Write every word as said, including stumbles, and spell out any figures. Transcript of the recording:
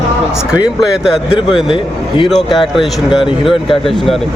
Screen play అయితే అద్దరిపోయింది. Hero characterisation కానీ, హీరోయిన్ క్యారెక్టరైజేషన్ కానీ.